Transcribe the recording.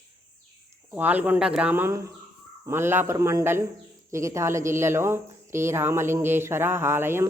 వాల్గొండ గ్రామం, మల్లాపూర్ మండల్, జగిత్యాల జిల్లాలో శ్రీ రామలింగేశ్వర ఆలయం.